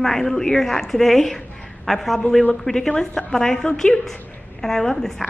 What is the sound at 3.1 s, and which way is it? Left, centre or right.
A woman's voice, left.